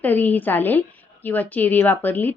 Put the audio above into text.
तरीही चालेल किंवा चेरी वापरली.